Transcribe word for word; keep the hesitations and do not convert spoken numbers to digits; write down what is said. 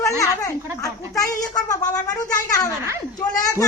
বললে হবে? আর কোথায় ইয়ে করবো, বাবার বাড়িও জায়গা হবে না, চলে।